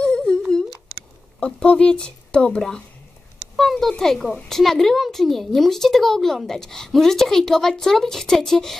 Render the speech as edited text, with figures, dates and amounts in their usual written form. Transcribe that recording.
Odpowiedź dobra. Mam do tego, czy nagrywam, czy nie. Nie musicie tego oglądać. Możecie hejtować, co robić chcecie.